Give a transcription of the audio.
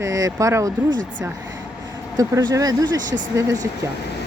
Пара одружиться, то проживе дуже щасливе життя.